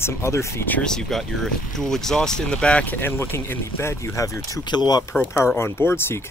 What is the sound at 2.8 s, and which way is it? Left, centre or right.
Speech, left.